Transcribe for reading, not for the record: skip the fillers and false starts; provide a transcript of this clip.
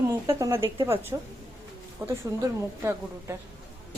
মুখটা তোমরা দেখতে পাচ্ছ, কত সুন্দর মুখটা গরুটার।